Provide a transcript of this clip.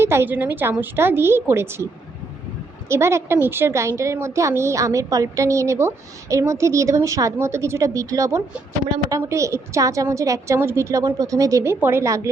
তাই জন্য আমি চামচটা দিয়েই করেছি। এবার একটা মিক্সার গ্রাইন্ডারের মধ্যে আমি এই আমের পাল্পটা নিয়ে নেব। এর মধ্যে দিয়ে দেবো আমি স্বাদ মতো কিছুটা বিট লবণ। তোমরা মোটামুটি চা চামচের 1 চামচ বিট লবণ প্রথমে দেবে, পরে লাগলে।